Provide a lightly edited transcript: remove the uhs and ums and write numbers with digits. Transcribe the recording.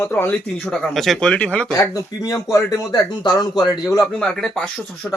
মাত্র অনলি 300 টাকার মধ্যে। আচ্ছা, কোয়ালিটি ভালো তো? একদম প্রিমিয়াম কোয়ালিটির মধ্যে, একদম দারুণ কোয়ালিটি, যেগুলো আপনি মার্কেটে 500-600।